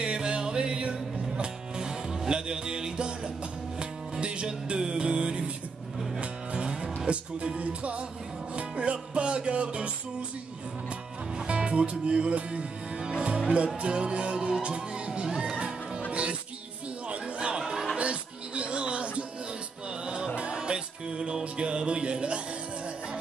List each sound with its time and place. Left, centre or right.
0.0 s music: right
4.2 s music: right
11.3 s music: right
13.7 s speech: right
15.2 s music: centre
17.1 s chatter: right
17.9 s music: right
20.3 s music: right